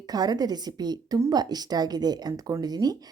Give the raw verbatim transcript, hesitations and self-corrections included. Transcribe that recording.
ಖಾರದ ರೆಸಿಪಿ ತುಂಬ ಇಷ್ಟ ಆಗಿದೆ ಅಂದ್ಕೊಂಡಿದ್ದೀನಿ.